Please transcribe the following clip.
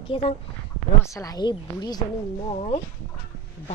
যাং। ৰ চালা, এই বুঢ়ীজনীক মই।